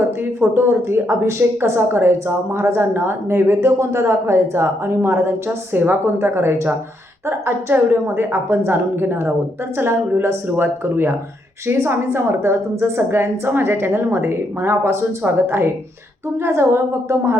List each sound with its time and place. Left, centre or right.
0.3 s a woman's voice: right
5.5 s a woman's voice: right